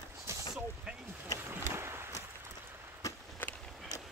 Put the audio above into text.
This is so painful.